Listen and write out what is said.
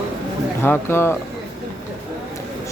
Dhaka.